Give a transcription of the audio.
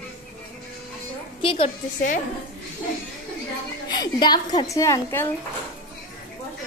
কি করতেছে? ডাব খাচ্ছে আঙ্কেল।